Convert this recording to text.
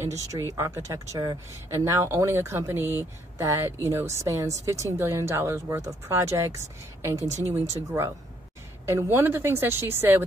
Industry, architecture, and now owning a company that, you know, spans $15 billion worth of projects and continuing to grow. And one of the things that she said